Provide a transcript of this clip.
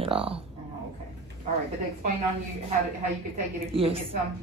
At all. Oh, okay. All right, but they explained on you how you could take it if you could get some?